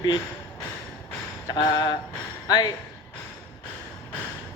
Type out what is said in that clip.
Tsaka, ay,